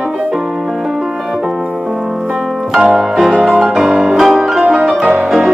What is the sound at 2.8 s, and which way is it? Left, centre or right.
Piano, centre.